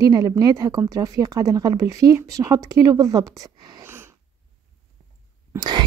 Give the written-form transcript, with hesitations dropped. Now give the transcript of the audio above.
البنات هاكم ترى فيه قاعدة نغربل فيه باش نحط كيلو بالضبط.